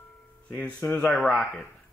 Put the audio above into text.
See, as soon as I rock it.